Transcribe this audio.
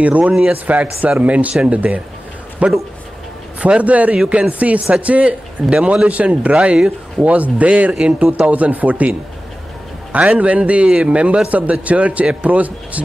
Erroneous facts are mentioned there. But further, you can see such a demolition drive was there in 2014. And when the members of the church approached